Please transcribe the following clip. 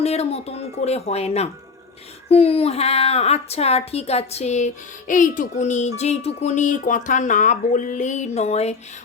মতন করে হয় না। হুঁ, হ্যাঁ, আচ্ছা, ঠিক আছে, এইটুকুনি, যেইটুকুনি কথা না বললেই নয়।